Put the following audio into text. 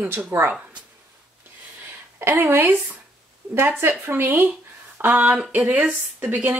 To grow. Anyways, that's it for me. It is the beginning.